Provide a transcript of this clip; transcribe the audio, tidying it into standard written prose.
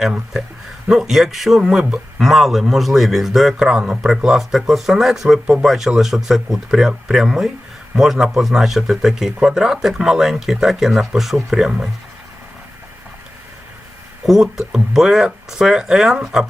Ну, якщо ми б мали можливість до екрану прикласти косинець, ви б побачили, що це кут прямий. Можна позначити такий квадратик маленький, так я напишу прямий. Кут BCN, а